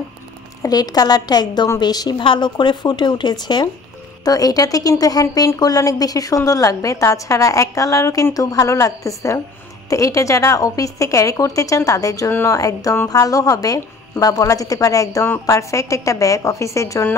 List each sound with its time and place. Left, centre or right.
0.6 s a woman's voice: left
2.1 s speech: left
4.2 s a woman's voice: left